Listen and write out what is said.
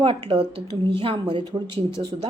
वाटलं तर तुम्ही ह्यामध्ये थोडी चिंचसुद्धा.